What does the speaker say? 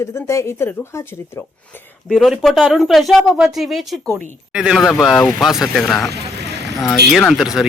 ಸೇರಿದಂತೆ ಇತರರು ಹಾಜರಿದ್ದರು. Bureau report Arun, Prajapower TV, Chikkodi. ದಿನದ ಉಪವಾಸ ಸತ್ಯಾಗ್ರಹ ಏನಂತಾರೆ ಸರ್?